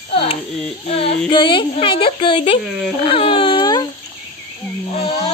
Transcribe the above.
Cười đi, hai đứa cười đi.